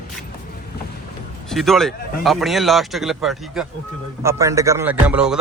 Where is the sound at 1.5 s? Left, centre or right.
Centre.